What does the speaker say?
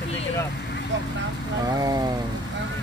Pick it up.